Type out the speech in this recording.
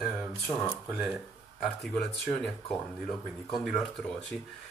Sono quelle articolazioni a condilo, quindi condiloartrosi,